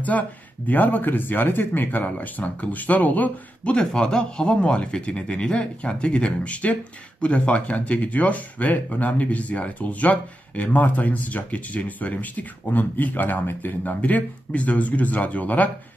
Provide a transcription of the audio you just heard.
Da Diyarbakır'ı ziyaret etmeyi kararlaştıran Kılıçdaroğlu bu defa da hava muhalefeti nedeniyle kente gidememişti. Bu defa kente gidiyor ve önemli bir ziyaret olacak. Mart ayının sıcak geçeceğini söylemiştik. Onun ilk alametlerinden biri. Biz de Özgürüz Radyo olarak